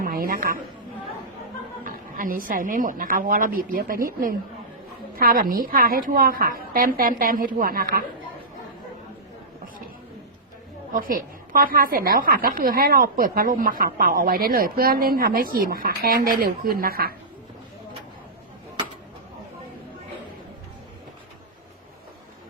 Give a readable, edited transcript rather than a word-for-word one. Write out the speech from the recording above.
ไหมนะคะ อันนี้ใช้ไม่หมดนะคะ เพราะว่าเราบีบเยอะไปนิดนึง ทาแบบนี้ทาให้ทั่วค่ะ แต้มแต้มแต้มให้ทั่วนะคะ โอเค โอเค พอทาเสร็จแล้วค่ะ ก็คือให้เราเปิดพัดลมมาค่ะเป่าเอาไว้ได้เลย เพื่อเร่งทำให้ครีมอะค่ะ แห้งได้เร็วขึ้นนะคะ